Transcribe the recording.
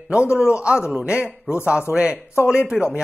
နုံတလိုလိုအတလိုနဲ့ရိုစာဆိုတဲ့စော်လေးတွေ့တော့မရ။